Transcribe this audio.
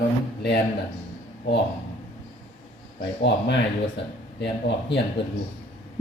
แล่นนั่นอ้อม ไปอ้อมมาอยู่ซั่นแล่นอ้อมเฮียนเพิ่นอยู่